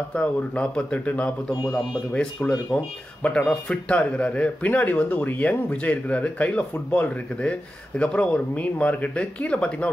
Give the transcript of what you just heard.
பார்த்தா ஒரு 48, 49, 50 வயசுக்குள்ளே இருக்கும். பட் ஆனால் ஃபிட்டாக இருக்கிறாரு. பின்னாடி வந்து ஒரு யங் விஜய் இருக்கிறாரு. கையில் ஃபுட்பால் இருக்குது. அதுக்கப்புறம் ஒரு மீன் மார்க்கெட்டு. கீழே பார்த்தீங்கன்னா.